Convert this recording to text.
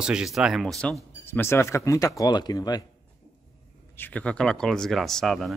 Posso registrar a remoção? Mas você vai ficar com muita cola aqui, não vai? A gente fica com aquela cola desgraçada, né?